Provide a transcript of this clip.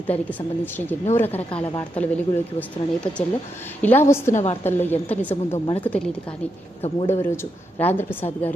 దానికి సంబంధించిన ఎన్నో రకరకాల వార్తలు వెలుగులోకి వస్తున్న నేపథ్యంలో ఇలా వస్తున్న వార్తల్లో ఎంత నిజముందో మనకు తెలియదు. కానీ ఇక మూడవ రోజు రాజేంద్ర ప్రసాద్ గారు.